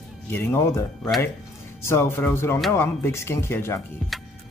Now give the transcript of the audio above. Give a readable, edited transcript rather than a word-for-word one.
Getting older, right? So for those who don't know, I'm a big skincare junkie.